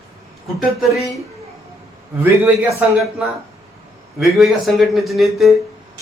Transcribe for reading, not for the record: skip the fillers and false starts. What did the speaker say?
कुठंतरी वेगवेगळ्या संघटना, वेगवेगळ्या संघटनेचे नेते.